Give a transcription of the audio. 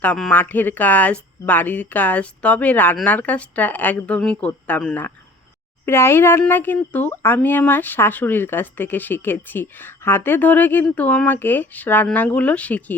মাঠের কাজ, বাড়ির কাজ, তবে রান্নার কাজটা একদমই করতাম না। প্রায় রান্না কিন্তু আমি আমার শাশুড়ির কাছ থেকে শিখেছি। হাতে ধরে কিন্তু আমাকে রান্নাগুলো শিখিয়ে।